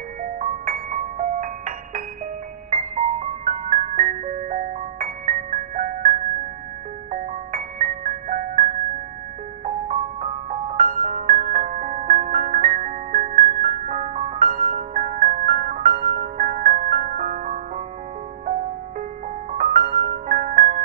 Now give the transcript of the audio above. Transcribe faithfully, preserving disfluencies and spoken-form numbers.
(no speech)